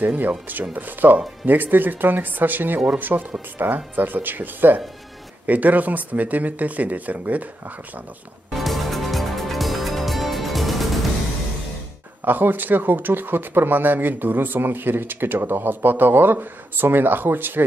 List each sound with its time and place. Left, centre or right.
0.5 s speech: right
8.5 s music: centre
12.3 s speech: right